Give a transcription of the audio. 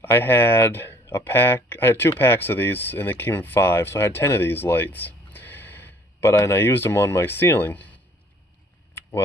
I had a pack, I had 2 packs of these, and they came in 5, so I had 10 of these lights. And I used them on my ceiling.